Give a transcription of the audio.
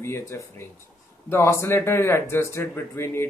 VHF range. The oscillator is adjusted between